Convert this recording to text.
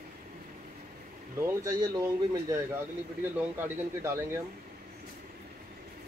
Long चाहिए long भी मिल जाएगा। अगली video long cardigan की डालेंगे हम।